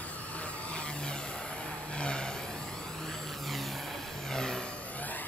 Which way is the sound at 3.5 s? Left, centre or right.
Centre.